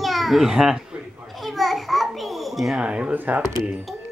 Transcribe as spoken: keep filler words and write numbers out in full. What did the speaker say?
Yeah. He was happy. Yeah, he was happy.